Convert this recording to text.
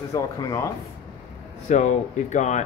This is all coming off. So we've got